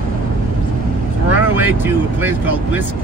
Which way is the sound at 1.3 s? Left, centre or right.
Centre.